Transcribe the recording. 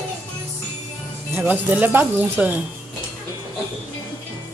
O negócio dele é bagunça, né?